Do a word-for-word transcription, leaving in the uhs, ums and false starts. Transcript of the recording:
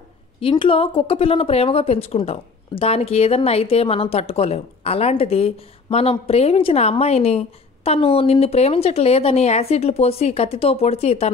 ఇంట్లో కుక్క పిల్లను ప్రేమగా పెంచుకుంటాం, దానికి ఏదన్నా అయితే మనం తట్టుకోలేం. అలాంటిది మనం ప్రేమించిన అమ్మాయిని తను నిన్ను ప్రేమించట్లేదని యాసిడ్లు పోసి కత్తితో పొడిచి తన